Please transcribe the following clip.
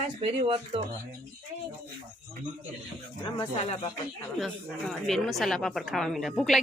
ભર્યું હોત તો. આ મસાલા પાપડ ખાવા. બેન મસાલા પાપડ ખાવા માંડ્યા. ભૂખ લાગી.